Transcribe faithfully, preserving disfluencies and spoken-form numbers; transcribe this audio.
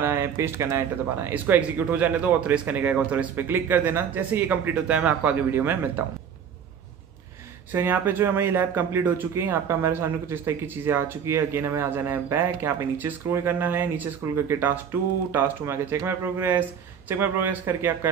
है, पेस्ट करना है, एंटर दबाना है। इसको एग्जीक्यूट हो जाने दो, ऑथराइज करने का ऑथराइज पे क्लिक कर देना। जैसे ये कंप्लीट होता है मैं आपको आगे वीडियो में मिलता हूँ। सो, यहाँ पे जो हमारी लैब कंप्लीट हो चुकी है। यहाँ पे हमारे सामने कुछ इस तरह की चीज़ें आ चुकी है। अगेन हमें आ जाना है बैक, यहाँ पे नीचे स्क्रॉल करना है, नीचे स्क्रॉल करके task to, task to में आके check my progress, check my progress करके आपका।